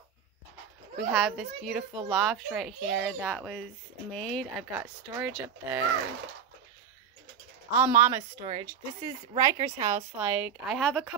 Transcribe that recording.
We have this beautiful loft right here that was made. I've got storage up there. All mama's storage. This is Ryker's house. Like, I have a couple.